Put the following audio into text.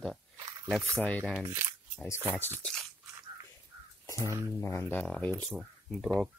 the left side and I scratched it. Then and I also broke.